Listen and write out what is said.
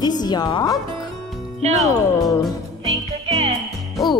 Is yak? No. Think again. O.